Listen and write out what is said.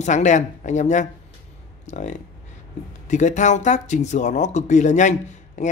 Sáng đèn anh em nhé. Đấy. Thì cái thao tác chỉnh sửa nó cực kỳ là nhanh. Anh.